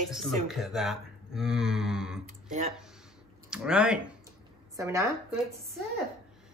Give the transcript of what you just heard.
Just look at that. Mmm. Yeah. Right. So we're now going to serve.